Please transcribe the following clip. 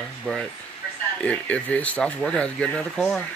But if it stops working, I have to get another car.